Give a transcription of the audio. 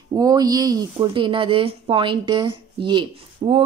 OA equal to என்னது? Point A.